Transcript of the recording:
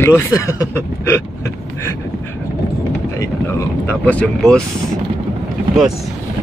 Los. Ay, ano, tapos yung boss. Boss.